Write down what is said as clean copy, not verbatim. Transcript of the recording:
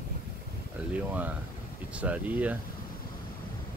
Ali uma pizzaria.